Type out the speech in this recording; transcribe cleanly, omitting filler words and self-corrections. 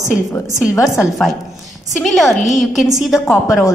silver sulfide. Similarly, you can see the copper also.